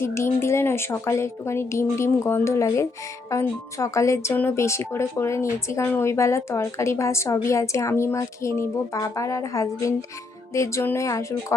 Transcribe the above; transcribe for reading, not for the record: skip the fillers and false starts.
ডিম দিলে না সকালে একটুখানি ডিম ডিম গন্ধ লাগে, কারণ সকালের জন্য বেশি করে করে নিয়েছি, কারণ ওই বেলা তরকারি ভাত সবই আছে, আমি মা খেয়ে নেব। বাবার আর হাজবেন্ডদের জন্যই আসল।